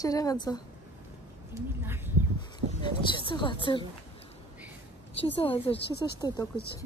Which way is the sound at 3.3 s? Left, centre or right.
Centre.